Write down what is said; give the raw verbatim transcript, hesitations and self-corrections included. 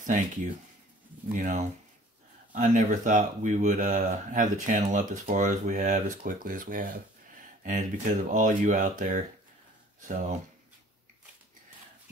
Thank you. You know, I never thought we would uh, have the channel up as far as we have, as quickly as we have. And it's because of all you out there. So.